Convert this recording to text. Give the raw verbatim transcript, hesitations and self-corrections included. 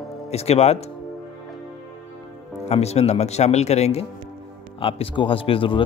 इसके बाद हम इसमें नमक शामिल करेंगे। आप इसको हस्ब ज़रूरत।